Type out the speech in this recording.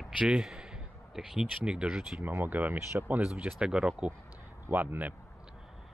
Czy technicznych dorzucić mogę Wam jeszcze opony z 20 roku. Ładne.